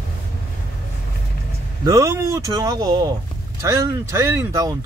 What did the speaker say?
너무 조용하고 자연인다운.